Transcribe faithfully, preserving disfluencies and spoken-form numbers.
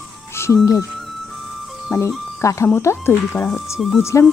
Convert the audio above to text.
সিংহের মানে কাঠামোটা তৈরি করা হচ্ছে। বুঝলাম।